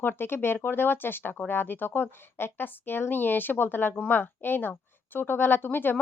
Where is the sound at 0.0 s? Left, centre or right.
Left.